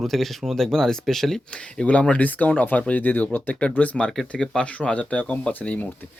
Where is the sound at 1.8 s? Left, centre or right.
Left.